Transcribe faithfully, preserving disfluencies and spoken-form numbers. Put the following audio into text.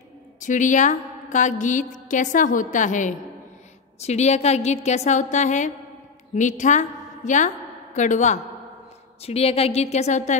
चिड़िया का गीत कैसा होता है? चिड़िया का गीत कैसा होता है? मीठा या कड़वा? चिड़िया का गीत कैसा होता है?